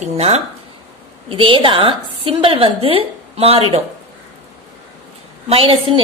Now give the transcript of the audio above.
இதே தான் சிம்பிள் வந்து மாறிடும். மைனஸ்.